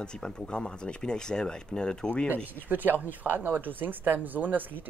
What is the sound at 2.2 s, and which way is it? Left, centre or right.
Speech, right.